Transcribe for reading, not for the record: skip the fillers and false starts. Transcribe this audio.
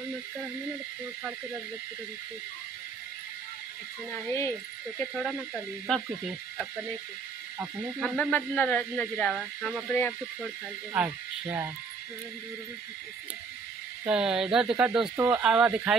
मत कर, हमें ना फोड़ फाड़ के रख दे तुरंत। अच्छा नहीं तो के थोड़ा ना कली। तब के? अपने के। अपने के? हमें मत नजरावा, हम अपने आप के फोड़ फाड़ के। अच्छा। तो इधर देखा दोस्तों, आवा दिखाई।